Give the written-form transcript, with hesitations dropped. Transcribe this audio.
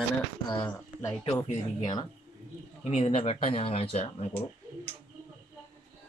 ഞാൻ light of ചെയ്തിരിക്കുകയാണ്. ഇനി ഇതിന്റെ വെട്ടം ഞാൻ കാണിച്ചു തരാം, നോക്കോളൂ.